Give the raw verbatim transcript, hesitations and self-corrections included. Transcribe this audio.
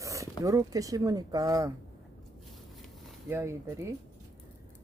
요렇게 심으니까 이 아이들이.